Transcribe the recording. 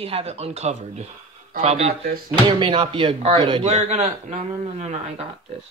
Have it uncovered. Probably I got this. May or may not be a good idea. We're gonna no. I got this.